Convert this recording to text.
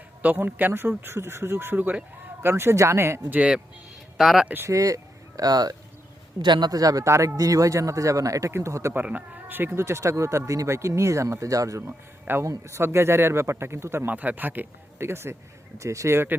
তখন কেন সুযোগ শুরু করে? কারণ সে জানে যে সে জান্নাতে যাবে, তার এক দিনী ভাই জান্নাতে যাবে না, এটা কিন্তু হতে পারে না। সে কিন্তু চেষ্টা করে তার দিনী ভাইকে নিয়ে জান্নাতে যাওয়ার জন্য, এবং সদগায়ে জারিয়ার ব্যাপারটা কিন্তু তার মাথায় থাকে, ঠিক আছে, যে সে একটা।